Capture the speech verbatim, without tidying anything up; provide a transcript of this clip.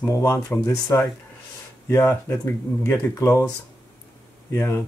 Small one from this side. Yeah, let me get it close. Yeah.